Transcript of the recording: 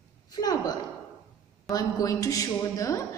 Flower. Now I am going to show the